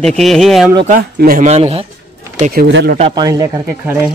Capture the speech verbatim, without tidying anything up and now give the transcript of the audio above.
देखिए यही है हम लोग का मेहमान घर। देखिए उधर लोटा पानी लेकर के खड़े हैं।